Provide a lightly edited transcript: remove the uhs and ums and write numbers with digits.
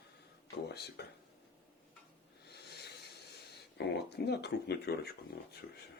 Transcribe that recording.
Классика. Вот, на крупну терочку, на оцю все.